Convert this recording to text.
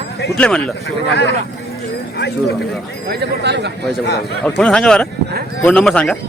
कुठले म्हणलं? शूरबांगला. वैजापूर तालुका. फोन सांगा बरं, फोन नंबर सांगा.